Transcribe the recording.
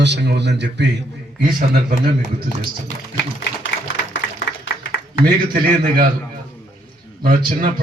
సంతోషంగా ఉందని చెప్పి ఈ సందర్భంగా మీకు గుర్తు చేస్తున్నా. మీకు తెలియంది కాదు, మన చిన్నప్పుడు.